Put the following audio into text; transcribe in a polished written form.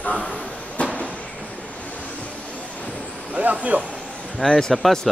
Allez Arthur. Ouais, ça passe là.